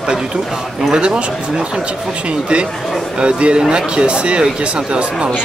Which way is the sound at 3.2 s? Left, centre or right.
Right.